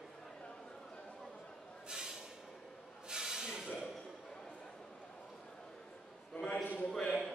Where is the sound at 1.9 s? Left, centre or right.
Centre.